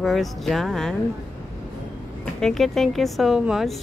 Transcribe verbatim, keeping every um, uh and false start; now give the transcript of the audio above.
Dyan. Thank you, thank you so much.